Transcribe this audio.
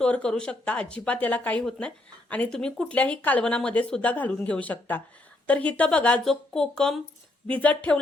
Store करू शकता, अजिबात याला काही होत नाही आणि तुम्ही कुठल्याही कालवणामध्ये सुद्धा घालून घेऊ शकता. तर इथं बघा, जो कोकम भिजत ठेवला.